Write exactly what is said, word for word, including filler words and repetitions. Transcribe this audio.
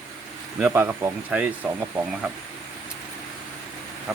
เนื้อปลากระป๋องใช้สองกระป๋องนะครับ